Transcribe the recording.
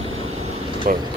Hoi.